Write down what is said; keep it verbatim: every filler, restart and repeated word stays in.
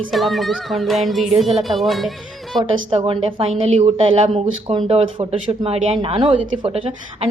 ಎಲ್ಲ ಮುಗಿಸ್ಕೊಂಡ್ವಿ and videos ಎಲ್ಲ ತೊಗೊಂಡೆ, ಫೋಟೋಸ್ ತೊಗೊಂಡೆ. ಫೈನಲಿ ಊಟ ಎಲ್ಲ ಮುಗಿಸ್ಕೊಂಡು ಅವ್ಳದ್ದು ಫೋಟೋಶೂಟ್ ಮಾಡಿ ಆ್ಯಂಡ್ ನಾನು ಅವ್ಳ ಜೊತೆ ಫೋಟೋಶೂಟ್ ಆ್ಯಂಡ್.